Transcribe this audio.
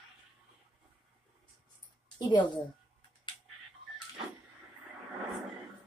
E-Builder.